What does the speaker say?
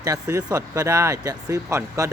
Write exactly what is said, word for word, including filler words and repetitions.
จะซื้อสดก็ได้จะซื้อผ่อนก็